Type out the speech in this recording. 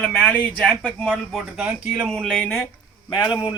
மேலேயும் ஜாம்பெக் மாடல் போட்டிருக்காங்க. கீழே மூணு லைனு, மேலே மூணு.